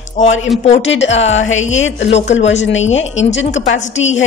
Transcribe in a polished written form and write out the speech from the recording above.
और इम्पोर्टेड है ये, लोकल वर्जन नहीं है। इंजन कैपेसिटी है।